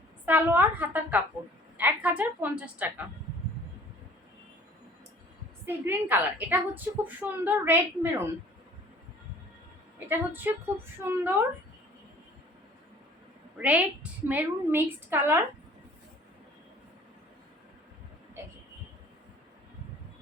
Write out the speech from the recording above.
সালোয়ার, হাতার কাপড়, 1050 টাকা। Sea green colour, এটা হচ্ছে খুব সুন্দর রেড মেরুন, এটা হচ্ছে খুব সুন্দর red maroon mixed colour.